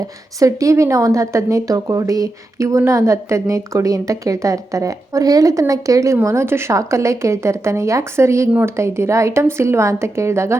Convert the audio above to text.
Sir, ಟಿವಿನ ಒಂದು 10-15 ತೊಗೊಡಿ, ಇವನ್ನ ಒಂದು 10-15 ಕೊಡಿ ಅಂತ ಕೇಳ್ತಾ ಇರ್ತಾರೆ. ಅವ್ರು ಹೇಳಿದ್ದನ್ನ ಕೇಳಿ ಮನೋಜು ಶಾಕಲ್ಲೇ ಕೇಳ್ತಾ ಇರ್ತಾನೆ, ಯಾಕೆ ಸರ್ ಈಗ ನೋಡ್ತಾ ಇದ್ದೀರಾ, ಐಟಮ್ಸ್ ಇಲ್ವಾ ಅಂತ ಕೇಳಿದಾಗ.